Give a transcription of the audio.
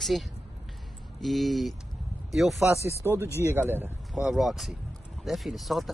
E eu faço isso todo dia, galera, com a Roxy. Né, filha? Solta.